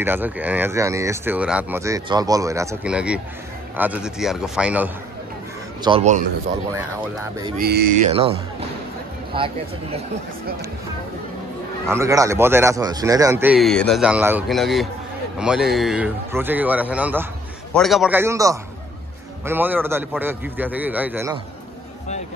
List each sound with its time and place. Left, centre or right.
0.0 s speech: centre
5.9 s speech: right
7.5 s speech: right
8.1 s speech: right
11.9 s speech: centre